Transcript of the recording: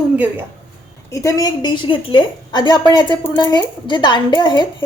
धुवून घेऊया. इथे मी एक डिश घेतली. आधी आपण याचे पूर्ण हे जे दांडे आहेत हे.